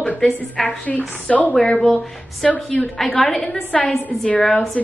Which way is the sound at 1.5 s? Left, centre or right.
Left.